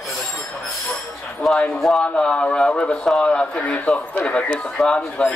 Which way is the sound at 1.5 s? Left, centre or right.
Centre.